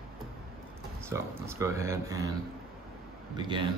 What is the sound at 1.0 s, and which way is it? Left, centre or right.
Speech, centre.